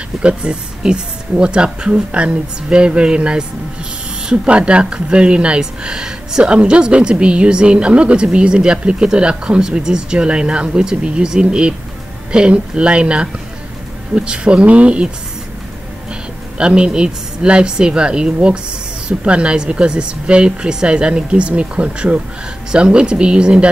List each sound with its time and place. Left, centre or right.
0.2 s speech: right
16.5 s speech: centre